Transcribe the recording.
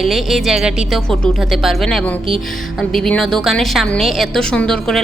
এই জায়গাটিতেও ফটো উঠাতে পারবেন এবং কি বিভিন্ন দোকানের সামনে এত সুন্দর করে।